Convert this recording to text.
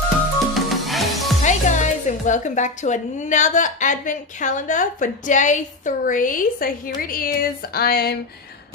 Hey guys, and welcome back to another advent calendar for day 3. So here it is. I'm